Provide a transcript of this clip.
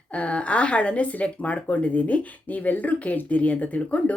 ಆ ಹಾಡನ್ನೇ ಸೆಲೆಕ್ಟ್ ಮಾಡ್ಕೊಂಡಿದ್ದೀನಿ. ನೀವೆಲ್ಲರೂ ಕೇಳ್ತೀರಿ ಅಂತ ತಿಳ್ಕೊಂಡು.